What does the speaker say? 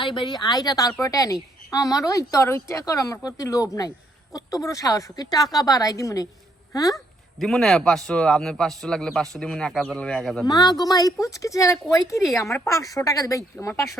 বাড়ি আইরা তারপরে টাকা নেই। আমার ওই তোর ওই টাকার আমার প্রতি লোভ নাই। কত বড় সাহস, কি টাকা বাড়াই দিমুনে? হ্যাঁ। দিমুনে 500, আপনি 500 লাগলে 500 দিমুনে, 1000 লাগলে 1000। মা গো মা, এই পুচকে চেহারা কয় কি রে, আমার 500 টাকা দিবে, আমার 500।